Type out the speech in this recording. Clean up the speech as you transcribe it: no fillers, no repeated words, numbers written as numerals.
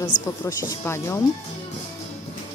Teraz poprosić panią.